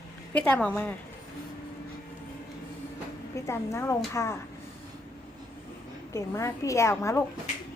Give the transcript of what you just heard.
พี่แตมออกมา พี่แตมนั่งลงค่ะ เก่งมาก พี่แอลออกมาลูก